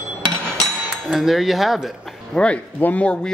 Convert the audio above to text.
And there you have it. All right, one more wheel.